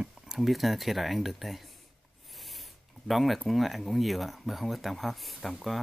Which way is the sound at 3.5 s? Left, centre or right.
Centre.